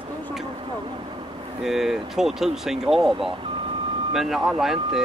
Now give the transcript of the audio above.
2000 gravar. Men alla är inte.